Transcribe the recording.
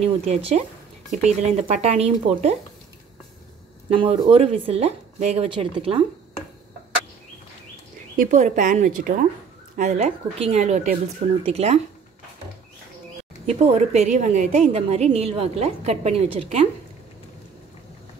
ஊற்றியாச்சு. இப்போ இதில் இந்த பட்டாணியும் போட்டு நம்ம ஒரு விசிலில் வேக வச்சு எடுத்துக்கலாம். இப்போ ஒரு பேன் வச்சுட்டோம். அதில் குக்கிங் ஆயில் ஒரு டேபிள் ஸ்பூன் ஊற்றிக்கலாம். இப்போ ஒரு பெரிய வெங்காயத்தை இந்த மாதிரி நீள்வாக்கில் கட் பண்ணி வச்சுருக்கேன்.